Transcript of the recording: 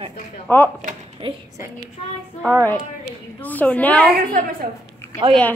Oh. Ready? Set. All right. So now. I gotta stop myself. Oh yeah.